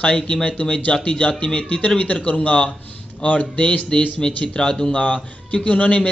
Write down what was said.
है कि मैं तुम्हें जाति जाति में तितर बितर करूंगा और देश देश में छितरा दूंगा, क्योंकि उन्होंने।